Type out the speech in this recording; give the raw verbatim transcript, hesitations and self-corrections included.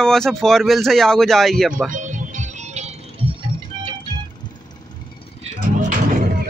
वो सब four wheel से ही आगे जाएगी अब।